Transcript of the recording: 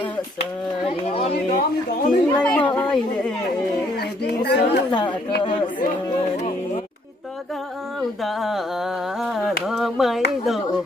कसरी, तिमीलाई मैले बिर्सौला कसरी। गाउँदा रमाइलो।